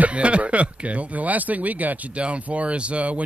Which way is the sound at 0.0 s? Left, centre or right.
Right.